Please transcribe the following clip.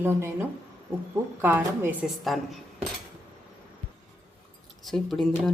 నేను ఉప్పు కారం వేసేస్తాను. సో ఇప్పుడు ఇందులో